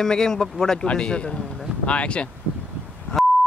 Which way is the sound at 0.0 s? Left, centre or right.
Centre.